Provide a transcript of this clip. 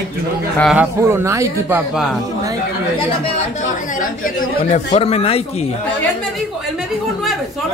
Ajá, puro Nike, papá. Ya lo veo a todos en la gran Uniforme Nike. Él me dijo 9, solo.